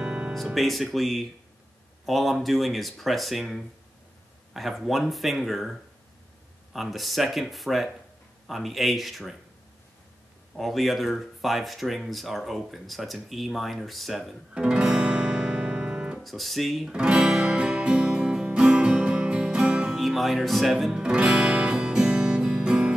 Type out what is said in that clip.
So basically, all I'm doing is pressing, I have one finger on the second fret on the A string. All the other five strings are open, so that's an E minor 7. So C, E minor 7,